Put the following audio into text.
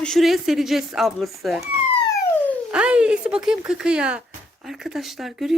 Şuraya sereceğiz ablası. Ay Esi, bakayım kakaya. Arkadaşlar, görüyor.